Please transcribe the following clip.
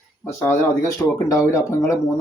സാധനം അധികം സ്റ്റോക്ക് ഉണ്ടാവില്ല. അപ്പം നിങ്ങൾ മൂന്ന്.